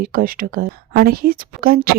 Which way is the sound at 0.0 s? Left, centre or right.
Right.